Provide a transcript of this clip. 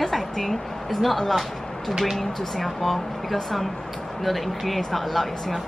Because I think it's not allowed to bring into Singapore because some, the ingredient is not allowed in Singapore.